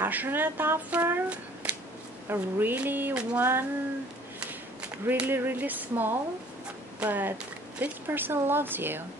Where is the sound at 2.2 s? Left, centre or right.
Right.